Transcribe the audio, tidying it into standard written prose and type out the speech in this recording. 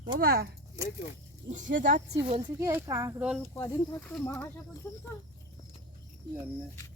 বাবা সে যাচ্ছি, বলছি কি এই কাঁকরোল কদিন থাকবে মা আসা পর্যন্ত? কি জানি।